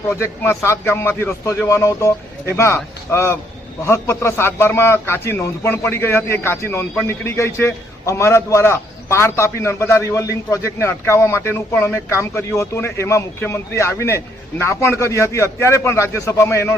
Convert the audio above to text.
પ્રોજેક્ટમાં 7 ગામમાંથી રસ્તો જવાનો હતો, એમાં હકપત્ર 7/12માં કાચી નોંધ પણ પડી ગઈ હતી. એ કાચી નોંધ પણ નીકળી ગઈ છે. અમારા દ્વારા પાર તાપી નર્મદા રિવર લિંક પ્રોજેક્ટને અટકાવવા માટેનું પણ અમે કામ કર્યું હતું અને એમાં મુખ્યમંત્રી આવીને ના પણ કરી હતી. અત્યારે પણ રાજ્યસભામાં એનો